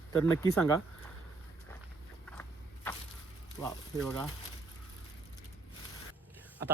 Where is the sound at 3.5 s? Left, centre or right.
Centre.